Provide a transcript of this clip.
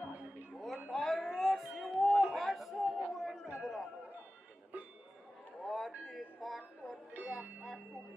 Betara Siwa Asung Wenda Brahma. Adi katon liah katuk.